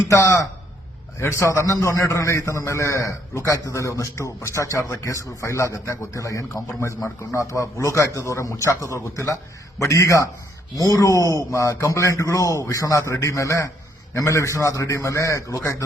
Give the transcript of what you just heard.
ಈತ 2011-12ರಲ್ಲಿ ಈತನ ಮೇಲೆ ಲೋಕಾಯುಕ್ತದಲ್ಲಿ ಒಂದಷ್ಟು ಭ್ರಷ್ಟಾಚಾರದ ಕೇಸ್ಗಳು ಫೈಲ್ ಆಗುತ್ತೆ. ಗೊತ್ತಿಲ್ಲ ಏನ್ ಕಾಂಪ್ರಮೈಸ್ ಮಾಡ್ಕೊಂಡು ಅಥವಾ ಲೋಕಾಯುಕ್ತದವರೇ ಮುಚ್ಚಾಕಿದ್ರು ಗೊತ್ತಿಲ್ಲ. ಬಟ್ ಈಗ ಮೂರು ಕಂಪ್ಲೇಂಟ್ಗಳು ವಿಶ್ವನಾಥ್ ರೆಡ್ಡಿ ಮೇಲೆ, MLA Vishwanath Reddy ಮೇಲೆ ಲೋಕಾಯುಕ್ತ.